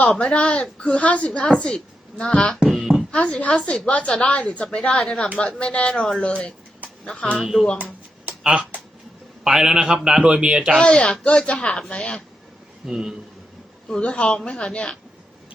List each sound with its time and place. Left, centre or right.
0.2 s a woman's voice: left
7.3 s speech: centre
7.8 s a sound: right
9.4 s a man's voice: centre
10.8 s speech: left
12.8 s a man's voice: centre
13.9 s speech: left